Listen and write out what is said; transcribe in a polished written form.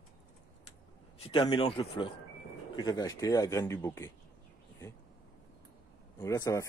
C'était un mélange de fleurs que j'avais acheté à Graines du Bouquet. Donc là, ça va.